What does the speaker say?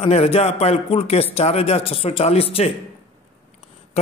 અને રજા અપાયેલ કુલ કેસ 4640 છે.